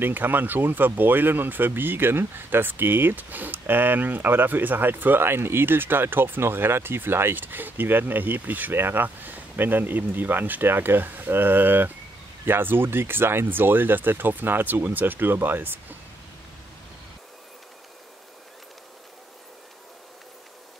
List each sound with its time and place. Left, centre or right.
0.0 s speech: right